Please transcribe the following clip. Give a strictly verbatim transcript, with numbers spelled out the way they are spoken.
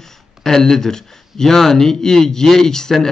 ellidir. Yani Y X'ten.